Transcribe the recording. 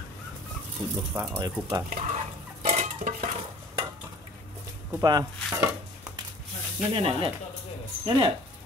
ពូជបហ្វាឲ្យគូប៉ាគូប៉ានេះនេះនេះនេះនេះ។